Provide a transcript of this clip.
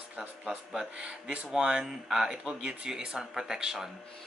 Plus plus, but this one, it will give you a sun protection.